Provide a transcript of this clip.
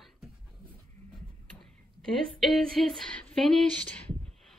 This is his finished